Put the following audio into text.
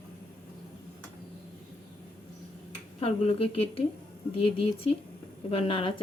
সরগুলোকে কেটে দিয়ে দিয়েছি। এবার নাড়া।